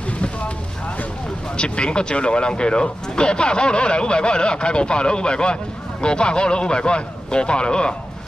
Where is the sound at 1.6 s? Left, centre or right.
Left.